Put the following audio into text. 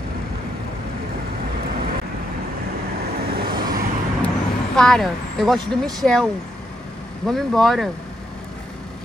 Para, eu gosto do Michel. Vamos embora.